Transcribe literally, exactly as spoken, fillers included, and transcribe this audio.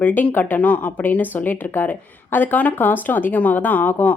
Building கட்டணும் அப்படின்னு சொல்லிட்டு இருக்காரு. அதுக்கான காஸ்ட்டும் அதிகமாக தான் ஆகும்.